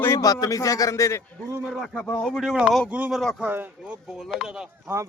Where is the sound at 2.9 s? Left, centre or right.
Right.